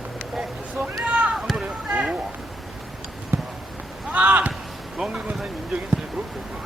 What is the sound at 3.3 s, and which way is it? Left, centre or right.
Basketball bounce, right.